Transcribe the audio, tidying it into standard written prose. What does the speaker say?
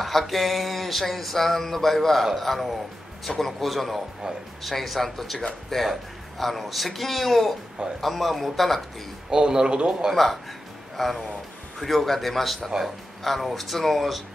派遣社員さんの場合は、そこの工場の社員さんと違って、責任をあんま持たなくていい。お、なるほど。まあ、不良が出ましたと、普通の。